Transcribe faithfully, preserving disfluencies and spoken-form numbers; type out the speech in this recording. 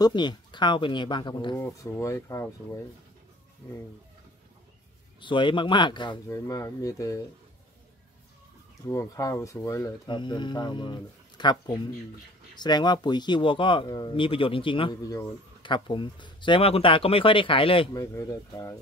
ปุ๊บนี่ข้าวเป็นไงบ้างครับคุณตา โอ้สวยข้าวสวยอืม สวยมาก ข้าวสวยมาก มีแต่รวงข้าวสวยเลยถ้าเป็นข้าวมานะ ๆ ครับผม อืม แสดงว่าปุ๋ยขี้วัวก็ เออ มีประโยชน์จริงๆเนาะ มีประโยชน์ ครับผม แสดงว่าคุณตาก็ไม่ค่อยได้ขายเลย ไม่เคยได้ขาย